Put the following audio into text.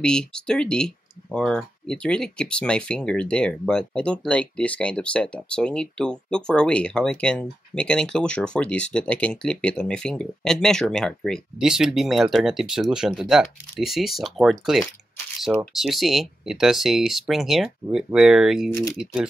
Be sturdy, or it really keeps my finger there, but I don't like this kind of setup. So I need to look for a way how I can make an enclosure for this that I can clip it on my finger and measure my heart rate. This will be my alternative solution to that. This is a cord clip. So as you see, it has a spring here where it will